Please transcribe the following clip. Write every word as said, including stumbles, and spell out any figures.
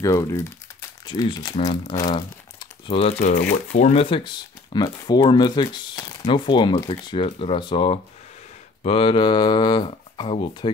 Go, dude. Jesus, man. Uh, so that's a, what, four mythics? I'm at four mythics. No foil mythics yet that I saw. But uh, I will take